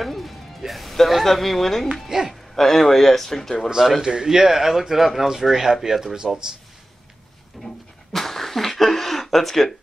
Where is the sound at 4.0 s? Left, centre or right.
Right.